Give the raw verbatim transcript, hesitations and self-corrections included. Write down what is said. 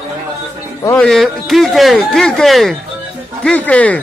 Oye, Quique, Quique, Quique.